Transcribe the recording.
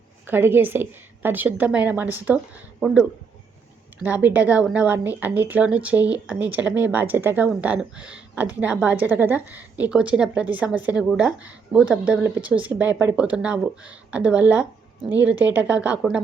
కడిగేసేయ్. పరిశుద్ధమైన మనసుతో ఉండు. నా బిడ్డగా ఉన్నవారిని అన్నిట్లోనూ చేయి అందించడమే బాధ్యతగా ఉంటాను. అది నా బాధ్యత కదా. నీకు వచ్చిన ప్రతి సమస్యను కూడా భూతద్దంలో చూసి భయపడిపోతున్నావు. అందువల్ల నీరు తేటగా కాకుండా.